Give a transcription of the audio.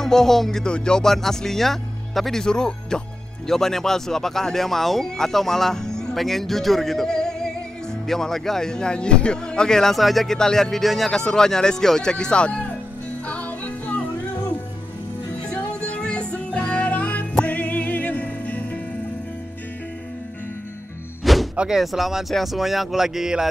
Bohong gitu, jawaban aslinya tapi disuruh jawaban yang palsu. Apakah ada yang mau atau malah pengen jujur gitu? Dia malah gaya nyanyi. Oke, langsung aja kita lihat videonya, keseruannya. Let's go, check this out. Oke, selamat siang semuanya. Aku lagi